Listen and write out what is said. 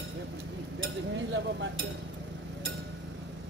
Ben de por aqui. Ben daqui e leva a máquina.